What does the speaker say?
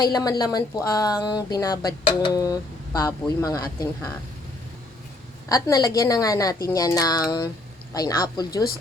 May laman-laman po ang binabad kong baboy, mga ating ha. At nalagyan na nga natin yan ng pineapple juice.